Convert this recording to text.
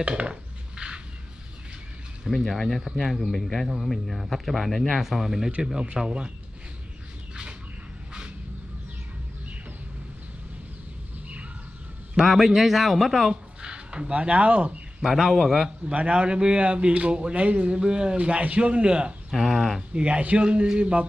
Rồi các bạn. Thế mình nhờ anh thắp nhang giùm mình cái, xong rồi mình thắp cho bà nén nhang, xong rồi mình nói chuyện với ông sau các bạn. Bà bệnh hay sao mất không? Bà đau. Bà đau rồi cơ? Bà đau nó bị bộ đấy, nó bị gãy xương nữa. À. Bị gãy xương bọc.